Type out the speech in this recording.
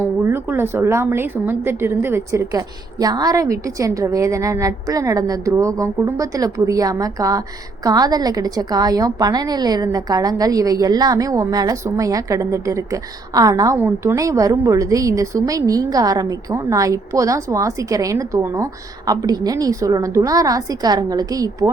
உள்ளுக்குள்ளே சொல்லாமலே சுமந்துட்டு இருந்து வச்சிருக்க. யாரை விட்டு சென்ற வேதனை, நட்பில் நடந்த துரோகம், குடும்பத்தில் புரியாமல் காதலில் கிடைச்ச காயம், பணநிலையில் இருந்த களங்கள், இவை எல்லாமே உன் மேலே சுமையாக கிடந்துட்டு இருக்கு. ஆனால் உன் துணை வரும் பொழுது இந்த சுமை நீங்க ஆரம்பிக்கும். நான் இப்போதான் சுவாசிக்கிறேன்னு தோணும் அப்படின்னு நீ சொல்லணும். துலா ராசிக்காரங்களுக்கு இப்போது.